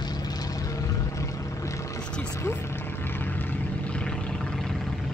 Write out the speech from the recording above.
Uścisków.